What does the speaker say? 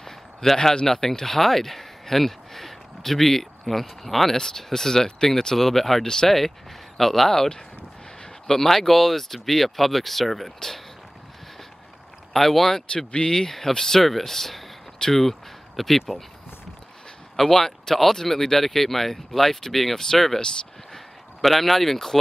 that has nothing to hide. And to be, well, honest, this is a thing that's a little bit hard to say out loud, but my goal is to be a public servant. I want to be of service to the people. I want to ultimately dedicate my life to being of service, but I'm not even close.